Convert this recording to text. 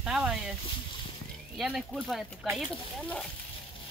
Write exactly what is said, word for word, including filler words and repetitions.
Estaba, ya no es culpa de tu callito, porque no.